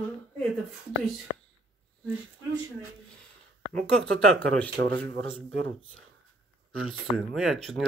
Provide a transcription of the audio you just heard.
Это, то есть, включено. Ну, как-то так, короче, там разберутся жильцы. Ну, я что-то не